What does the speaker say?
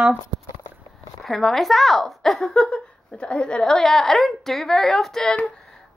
Home by myself. Which I said earlier, I don't do very often.